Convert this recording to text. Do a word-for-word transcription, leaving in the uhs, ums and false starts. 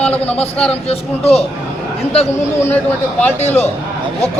వాళ్ళకు నమస్కారం చేసుకుంటూ, ఇంతకు ముందు ఉన్నటువంటి పార్టీలు ఒక్క